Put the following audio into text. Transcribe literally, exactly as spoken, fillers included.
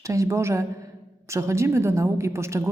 Szczęść Boże! Przechodzimy do nauki poszczególnych.